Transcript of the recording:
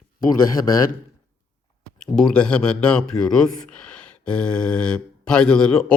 Burada hemen ne yapıyoruz? Paydaları